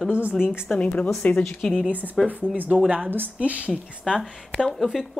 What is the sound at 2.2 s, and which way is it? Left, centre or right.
Speech, right.